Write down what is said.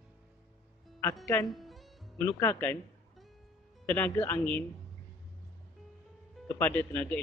Akan menukarkan tenaga angin kepada tenaga.